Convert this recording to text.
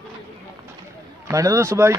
मैंने तो सुबह ही।